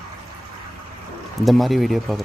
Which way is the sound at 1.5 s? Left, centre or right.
Centre.